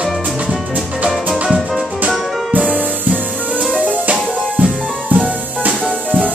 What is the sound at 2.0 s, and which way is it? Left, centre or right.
Music, right.